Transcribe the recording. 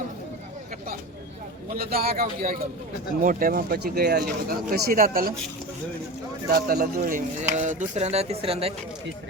मोठ्या मापाची गाय आली बघा. कशी दाताला? दाताला जुळली. म्हणजे दुसऱ्यांदा, तिसऱ्यांदा आहे?